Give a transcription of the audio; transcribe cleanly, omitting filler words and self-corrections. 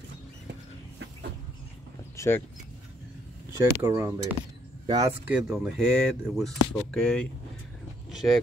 Check around the gasket on the head, it was okay. Check.